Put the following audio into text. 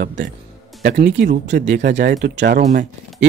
उपलब्ध है। तकनीकी रूप से देखा जाए तो चारों में।